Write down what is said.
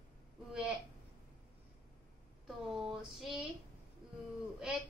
上、年上。